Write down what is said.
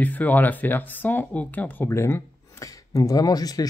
Il fera l'affaire sans aucun problème. Donc vraiment juste les